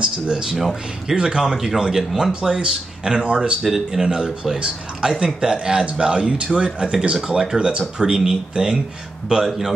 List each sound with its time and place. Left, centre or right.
0.0 s speech: right
0.6 s speech: centre
1.1 s speech: right
1.5 s speech: centre; by 3.5 s right
3.6 s speech: centre